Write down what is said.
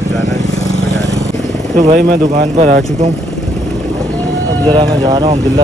जाना है शॉप पर डायरेक्ट। तो भाई मैं दुकान पर आ चुका हूँ, अब ज़रा मैं जा रहा हूँ अब्दुल्ला।